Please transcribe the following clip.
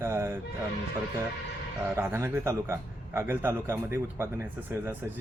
परत राधानगरी तालुका, कागल तालुक्यामध्ये उत्पादन ह्याचं सहजासहजी.